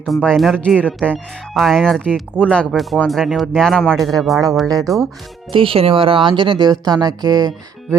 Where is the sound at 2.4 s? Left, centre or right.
Left.